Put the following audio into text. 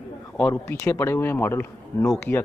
और वो पीछे पड़े हुए हैं मॉडल नोकिया।